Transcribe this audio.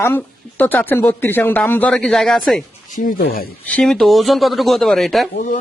দাম তো চাচ্ছেন 32, এখন দাম দরের কি জায়গা আছে? সীমিত ভাই। সীমিত। ওজন কতটুকু হতে পারে এটা? ওজন?